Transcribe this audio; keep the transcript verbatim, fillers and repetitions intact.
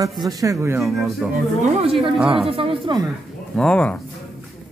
Ja tu zasięgu nie mam, mordo. No chodzi tak A. w tą samą stronę. Dobra.